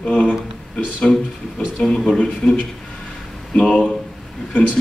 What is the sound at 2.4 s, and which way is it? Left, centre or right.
Speech, left.